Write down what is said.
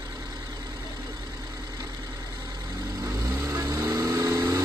(no speech)